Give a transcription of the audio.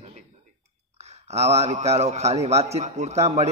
આવા વિકારો ખાલી વાતચીત પૂરતા.